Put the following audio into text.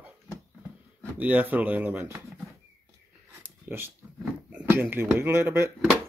The air filter element. Just gently wiggle it a bit.